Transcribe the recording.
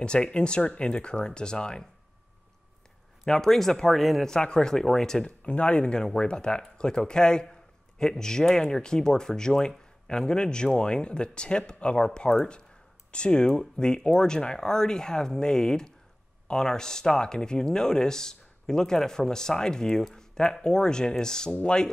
And say insert into current design. Now it brings the part in and it's not correctly oriented. I'm not even going to worry about that. Click OK, hit J on your keyboard for joint, and I'm going to join the tip of our part to the origin I already have made on our stock. And if you notice, we look at it from a side view, that origin is slightly